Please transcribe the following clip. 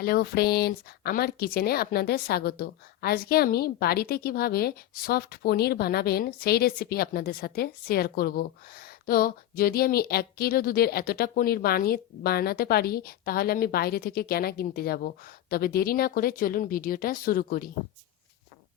Hello friends, আমার কিচেনে আপনাদের স্বাগত। আজকে আমি বাড়িতে কিভাবে সফট পনির বানাবেন সেই রেসিপি আপনাদের সাথে শেয়ার করব। তো যদি আমি 1 কিলো দুধের এতটা পনির বানাতে পারি, তাহলে আমি বাইরে থেকে কেনা কিনতে যাব। তবে দেরি না করে চলুন ভিডিওটা শুরু করি।